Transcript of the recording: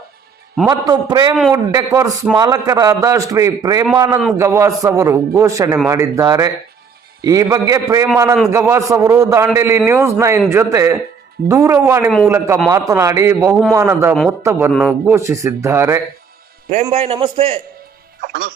ಮತ್ತು Prem wood decors ಮಾಲಕರಾದ Shri Premanand ಗವಾಸ್ ಅವರು ಘೋಷಣೆ ಮಾಡಿದ್ದಾರೆ. ಈ ಬಗ್ಗೆ ಪ್ರೇಮಾನಂದ್ ಗವಾಸ್ ಅವರು ದಾಂಡೇಲಿ ನ್ಯೂಸ್ 9 ಜೊತೆ ದೂರವಾಣಿ ಮೂಲಕ ಮಾತನಾಡಿ ಬಹುಮಾನದ ಮೊತ್ತವನ್ನು ಘೋಷಿಸಿದ್ದಾರೆ. ಪ್ರೇಮ್ ಭಾಯ್, ನಮಸ್ತೆ.